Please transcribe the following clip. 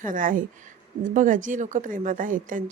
खरं आहे. बघा, जी लोकं प्रेमात आहेत त्यांच्या.